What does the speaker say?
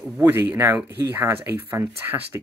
Woody. Now, he has a fantastic